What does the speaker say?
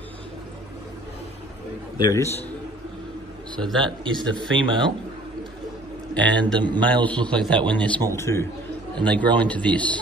There it is. So that is the female, and the males look like that when they're small too, and they grow into this.